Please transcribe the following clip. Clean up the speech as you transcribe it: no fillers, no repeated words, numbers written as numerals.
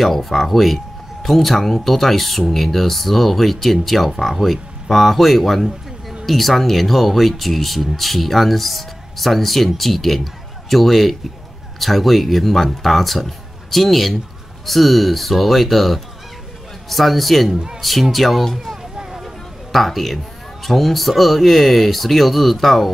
法会，通常都在鼠年的时候会建醮法会，法会完第3年后会举行祈安三献祭典，才会圆满达成。今年是所谓的三线清醮大典，从12月16日到。